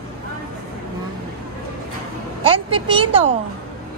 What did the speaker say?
Yan. And pipino.